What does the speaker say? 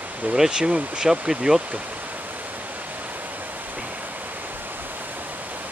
Добре, че имам шапка идиотка.